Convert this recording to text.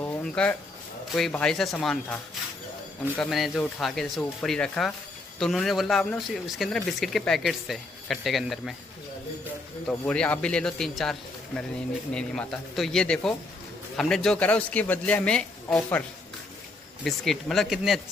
उनका कोई भारी सा सामान था उनका, मैंने जो उठा के जैसे ऊपर ही रखा, तो उन्होंने बोला आपने उसके अंदर बिस्किट के पैकेट्स थे कट्टे के अंदर में, तो बोले आप भी ले लो 3-4। मैंने नहीं, नहीं, नहीं, नहीं माता। तो ये देखो हमने जो करा उसके बदले हमें ऑफ़र बिस्किट, मतलब कितने।